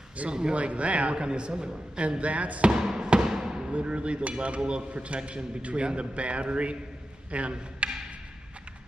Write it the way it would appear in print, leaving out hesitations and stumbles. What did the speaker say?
Something like that. Work on the assembly line. And that's literally the level of protection between the battery and.